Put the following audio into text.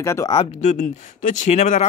तो आप तो 6 नंबर।